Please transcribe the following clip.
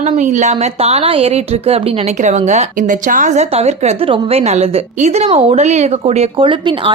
இல்லாம தானா ஏறிட்டு இருக்கு அப்படின்னு நினைக்கிறவங்க இந்த சாஸை தவிர்க்கிறது ரொம்பவே நல்லது. இது நம்ம உடலில் இருக்கக்கூடிய கொழுப்பின்